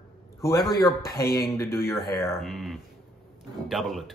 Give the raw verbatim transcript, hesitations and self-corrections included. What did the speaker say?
Whoever you're paying to do your hair, Mm. Double it.